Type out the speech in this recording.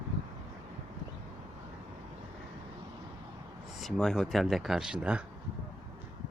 Simay Hotel de karşıda.